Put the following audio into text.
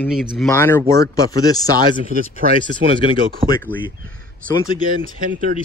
Needs minor work, but for this size and for this price, this one is gonna go quickly. So once again, 1030